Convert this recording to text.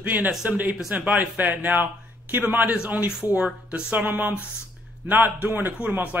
Being at 7 to 8% body fat. Now, keep in mind this is only for the summer months, not during the cooler months.